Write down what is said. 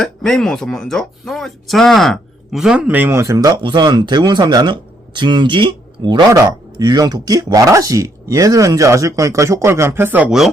메인 몬스터 먼저 넘어가겠습니다. 자, 우선 메인 몬스터입니다. 우선 대부분 사람들이 아는 증지, 우라라, 유령토끼, 와라시. 얘들은 이제 아실 거니까 효과를 그냥 패스하고요.